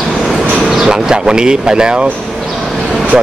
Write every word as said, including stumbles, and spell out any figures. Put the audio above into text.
หลังจากวันนี้ไปแล้ว